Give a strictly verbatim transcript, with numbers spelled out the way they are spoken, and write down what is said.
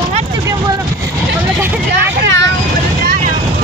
चुके बोलो। हम लोग जा रहा हूँ, जा रहा हूँ।